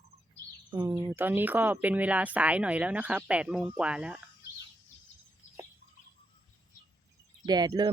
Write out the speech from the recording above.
ตอนนี้ก็เป็นเวลาสายหน่อยแล้วนะคะ8 โมงกว่าแล้ว แดดเริ่ม